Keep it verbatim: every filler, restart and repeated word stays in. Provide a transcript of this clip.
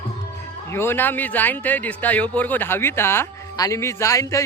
ह्यो ना मी जाईन थंय दिसता. ह्यो पोरगो धावीत हा आणि मी जाईन थंय.